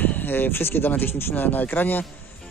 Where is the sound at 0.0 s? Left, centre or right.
Left.